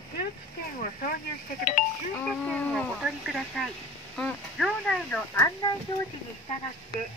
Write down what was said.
定期券を挿入してください。駐車券をお取りください。場内の案内表示に従って。